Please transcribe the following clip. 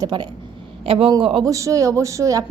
পারে। এবং অবশ্যই অবশ্যই।